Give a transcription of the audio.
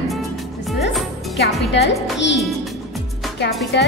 This is capital E. Capital.